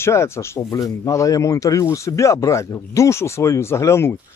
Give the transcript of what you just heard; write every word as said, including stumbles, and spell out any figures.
Получается, что, блин, надо ему интервью у себя брать, в душу свою заглянуть.